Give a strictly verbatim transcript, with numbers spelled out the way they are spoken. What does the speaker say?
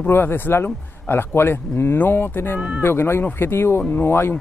Pruebas de slalom a las cuales no tenemos, veo que no hay un objetivo, no hay un